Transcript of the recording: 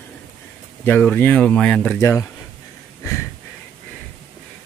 Jalurnya lumayan terjal.